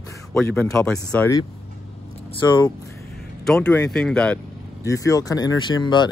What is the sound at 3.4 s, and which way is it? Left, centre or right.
Speech, centre.